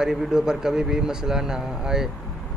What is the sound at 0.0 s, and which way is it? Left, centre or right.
Speech, centre.